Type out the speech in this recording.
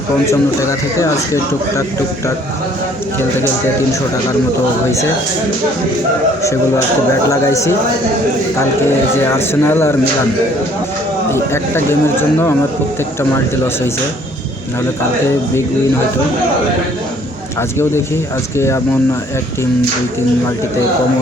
55 টাকা থেকে আজকে টুকটাক টুকটাক খেলতে খেলতে 300 টাকার মতো হয়েছে। সেগুলো আজকে ব্যাট লাগাইছি। কালকে যে আর্সেনাল আর মিলান, এই একটা গেমের জন্য আমার প্রত্যেকটা মাল্টি লস হয়েছে, নাহলে কালকে বিগ উইন হতো। আজকেও দেখি, আজকে এমন এক টিম দুই তিন মাল্টিতে কম।